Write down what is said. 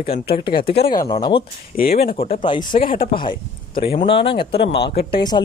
Contract එක ඇති කරගන්නවා. නමුත් ඒ වෙනකොට ප්‍රයිස් එක 65යි. ඒතර එහෙම වුණා නම් ඇත්තට මාකට් එකේ සල්ලි.